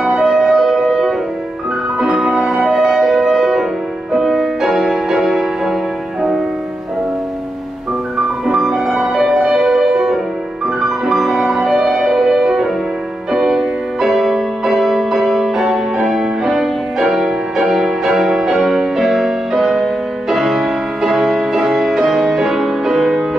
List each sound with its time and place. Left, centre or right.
0.2 s music: centre
2.0 s music: centre
8.5 s music: centre
8.8 s music: centre